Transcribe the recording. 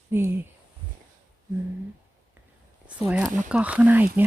นี่ สวยอะแล้วก็ข้างหน้าอีกเนี่ย